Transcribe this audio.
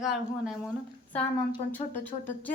गाळ होऊ नये म्हणून. सामान पण छोटं छोटं.